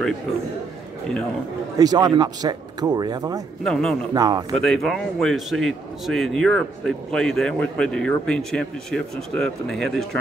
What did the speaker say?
Straight pool, you know. I haven't upset Corey, have I? No, no, no. No. Okay. But they've always, see in Europe, they always played the European Championships and stuff, and they had these tournaments.